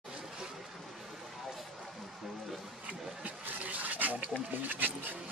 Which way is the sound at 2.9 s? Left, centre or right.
Right.